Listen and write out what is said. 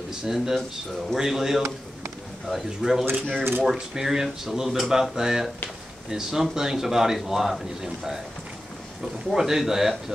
Descendants, where he lived, his Revolutionary War experience, a little bit about that, and some things about his life and his impact. But before I do that,